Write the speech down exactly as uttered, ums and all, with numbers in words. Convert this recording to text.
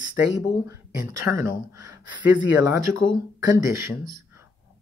Stable internal physiological conditions.